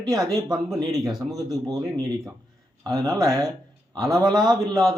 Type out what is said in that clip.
அதே பண்பு நீடிக்கும், சமூகத்துக்கு போகலையும் நீடிக்கும். அதனால் அளவலாவில்லாத.